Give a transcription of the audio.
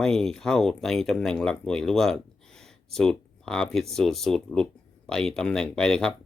ไม่เข้าในตำแหน่งหลักหน่วยหรือว่า สูตรพาผิดสูตรสูตรหลุดไปตำแหน่งไปเลยครับ